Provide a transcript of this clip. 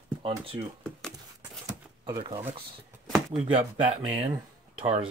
Onto other comics. We've got Batman, Tarzan.